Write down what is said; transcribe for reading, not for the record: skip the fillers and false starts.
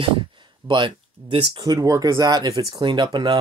But this could work as that if it's cleaned up enough.